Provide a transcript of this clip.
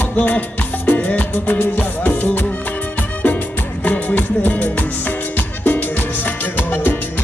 En donde brillabas tú y tú no fuiste feliz, el cielo.